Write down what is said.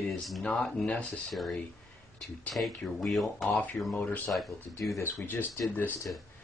It is not necessary to take your wheel off your motorcycle to do this. We just did this to